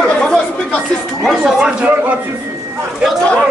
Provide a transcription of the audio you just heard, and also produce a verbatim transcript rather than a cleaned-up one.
Spika, sisi.